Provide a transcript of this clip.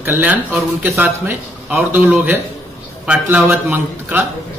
कल्याण और उनके साथ में और दो लोग हैं, पाटलावत मंगका।